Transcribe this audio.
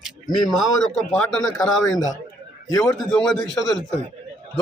మీ మామది ఒక్క పాటన ఖరాబ్ అయిందా? ఎవరిది దొంగ దీక్ష తెలుస్తుంది.